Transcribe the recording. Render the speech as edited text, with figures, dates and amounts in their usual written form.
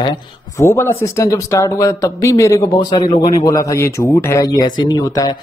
है। वो वाला सिस्टम जब स्टार्ट हुआ तब भी मेरे को बहुत सारे लोगों ने बोला था ये झूठ है, ये ऐसे नहीं होता है।